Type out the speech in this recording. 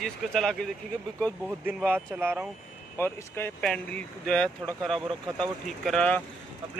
इसको चला के देखेंगे because बहुत दिन बाद चला रहा हूँ। और इसका ये पैंडल जो है थोड़ा ख़राब हो रखा था, वो ठीक करा। अपने।